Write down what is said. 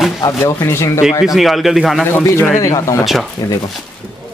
आप देखो फिनिशिंग एक पीस निकाल कर दिखाना कौन सी वैरायटी दिखाता हूँ। अच्छा ये देखो।